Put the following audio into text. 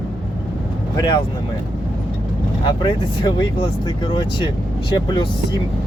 Грязними. А прийдеться викласти, коротше, ще плюс 7.